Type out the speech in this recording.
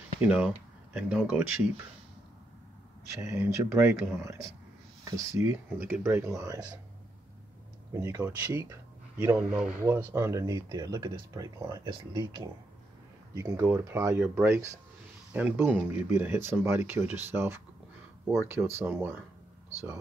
You know, and don't go cheap. Change your brake lines. Because see, look at brake lines. When you go cheap, you don't know what's underneath there. Look at this brake line. It's leaking. You can go to apply your brakes and boom, you'd be to hit somebody, killed yourself, or killed someone. So.